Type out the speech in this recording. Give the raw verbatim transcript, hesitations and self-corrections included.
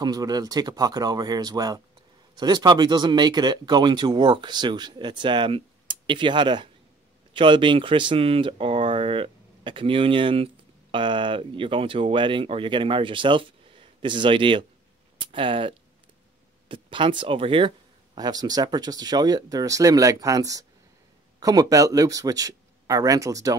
Comes with a little ticket pocket over here as well. So this probably doesn't make it a going to work suit. It's um, if you had a child being christened or a communion, uh, you're going to a wedding, or you're getting married yourself, this is ideal. Uh, the pants over here, I have some separate just to show you. They're a slim leg pants. Come with belt loops, which our rentals don't.